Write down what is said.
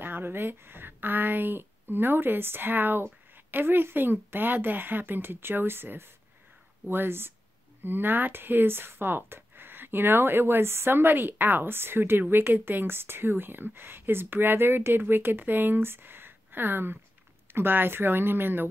Out of it, I noticed how everything bad that happened to Joseph was not his fault. You know, it was somebody else who did wicked things to him. His brother did wicked things by throwing him in the